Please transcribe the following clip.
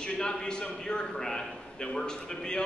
Should not be some bureaucrat that works for the BLM.